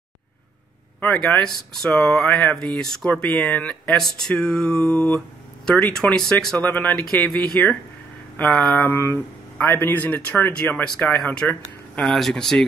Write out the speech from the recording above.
Alright guys, so I have the Scorpion S2 3026 1190 kV here. I've been using the Turnigy on my Skyhunter. As you can see,